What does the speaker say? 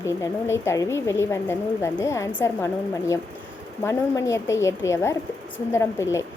அப்படின்ற நூலை தழுவி வெளிவந்த நூல் வந்து ஆன்சர் மனோன்மணியம். மனோன்மணியத்தை இயற்றியவர் சுந்தரம் பிள்ளை.